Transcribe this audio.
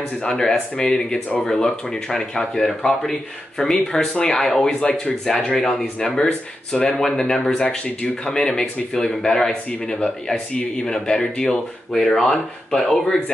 Is underestimated and gets overlooked when you're trying to calculate a property. For me personally, I always like to exaggerate on these numbers, so then when the numbers actually do come in, it makes me feel even better. I see even a better deal later on. But over